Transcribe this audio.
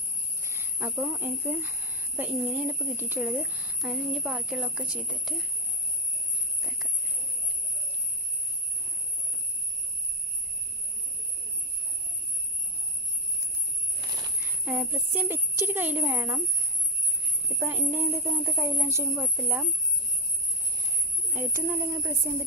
അപ്പോൾ എനിക്ക് ഇപ്പം ഇങ്ങനെയാണ് ഇപ്പോൾ കിട്ടിയിട്ടുള്ളത്. അങ്ങനെ ഇനി ബാക്കിയുള്ളതൊക്കെ ചെയ്തിട്ട് ഇതാക്കാം. പ്രസ് ചെയ്യാൻ പറ്റിയൊരു കയ്യിൽ വേണം. ഇപ്പം എന്നെ എന്തൊക്കെ അങ്ങനത്തെ കയ്യിലാണെന്ന് വെച്ചാൽ കുഴപ്പമില്ല. ഏറ്റവും നല്ല ഇങ്ങനെ പ്രസ് ചെയ്യാൻ.